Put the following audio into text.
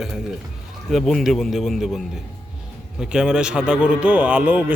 দেখেন যে এটা বন্দি বন্দি বন্দি বন্দি। ক্যামেরায় সাদা গরু তো আলো।